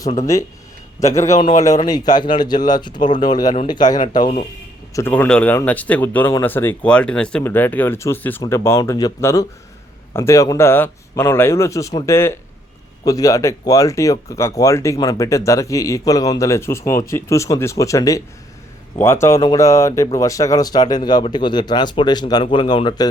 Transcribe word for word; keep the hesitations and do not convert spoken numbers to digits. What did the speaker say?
ఉంటుంది. దగ్గరగా ఉన్న వాళ్ళు ఎవరైనా ఈ కాకినాడ జిల్లా చుట్టుపక్కల ఉండేవాళ్ళు కానివ్వండి, కాకినాడ టౌన్ చుట్టుపక్కల ఉండేవాళ్ళు కానివ్వండి, నచ్చితే కొద్ది దూరంగా ఉన్నా సరే ఈ క్వాలిటీ నచ్చితే మీరు డైరెక్ట్గా వెళ్ళి చూసి తీసుకుంటే బాగుంటుందని చెప్తున్నారు. అంతేకాకుండా మనం లైవ్లో చూసుకుంటే కొద్దిగా అంటే క్వాలిటీ యొక్క ఆ క్వాలిటీకి మనం పెట్టే ధరకి ఈక్వల్గా ఉందా లేదా చూసుకొని వచ్చి చూసుకొని తీసుకోవచ్చండి. వాతావరణం కూడా అంటే ఇప్పుడు వర్షాకాలం స్టార్ట్ అయింది కాబట్టి కొద్దిగా ట్రాన్స్పోర్టేషన్కి అనుకూలంగా ఉండట్లేదు.